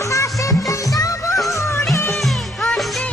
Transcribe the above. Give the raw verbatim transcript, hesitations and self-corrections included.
আকাশে যাব উড়ে।